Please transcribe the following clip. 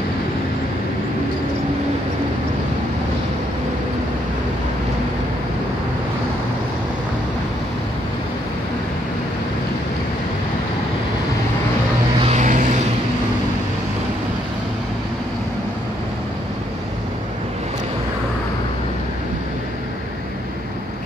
(no speech)